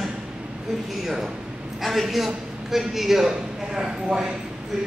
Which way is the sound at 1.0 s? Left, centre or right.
Centre.